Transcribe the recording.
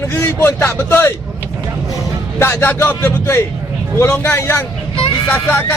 Negeri pun tak betul. Tak jaga betul-betul. Golongan yang disasarkan.